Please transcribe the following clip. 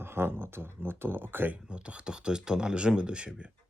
Aha, no to okej, no to należymy do siebie.